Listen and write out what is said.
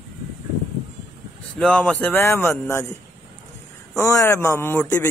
Slow motion വേഗം വന്നാ മമ്മൂട്ടി.